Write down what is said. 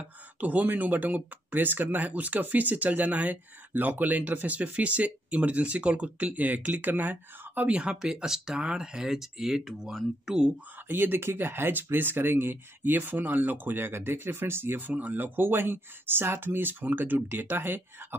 तो home menu button को press करना है, उसका फिर से चल जाना है लॉक वाले इंटरफेस पे, फिर से इमरजेंसी कॉल को क्लिक करना है। अब यहाँ पे *#812 ये देखिएगा हैज प्रेस करेंगे, ये फ़ोन अनलॉक हो जाएगा। देख रहे फ्रेंड्स, ये फ़ोन अनलॉक होगा ही, साथ में इस फ़ोन का जो डेटा है।